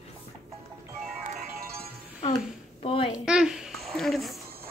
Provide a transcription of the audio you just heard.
Oh boy.